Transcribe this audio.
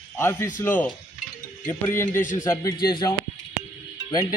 ఆఫీసులో representation submit చేశాం. వెంటనే.